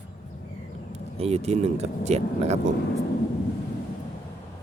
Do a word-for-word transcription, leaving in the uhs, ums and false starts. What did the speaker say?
ให้อยู่ที่ หนึ่ง กับ เจ็ด นะครับผม